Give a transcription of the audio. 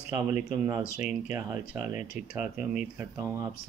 अस्सलाम वालेकुम नाज़रीन, क्या हाल चाल है? ठीक ठाक है। उम्मीद करता हूँ आप।